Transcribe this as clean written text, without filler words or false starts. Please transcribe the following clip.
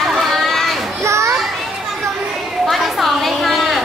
ข้อที่สองเลยค่ะ